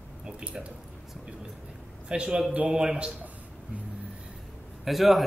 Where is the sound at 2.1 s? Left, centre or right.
Centre.